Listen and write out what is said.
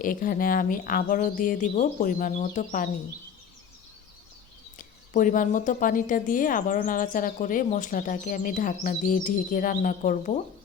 এখানে আমি আবারও দিয়ে দিব পরিমাণ মতো পানি। পরিমাণ মতো পানিটা দিয়ে আবারও নাড়াচাড়া করে মশলাটাকে আমি ঢাকনা দিয়ে ঢেকে রান্না করব।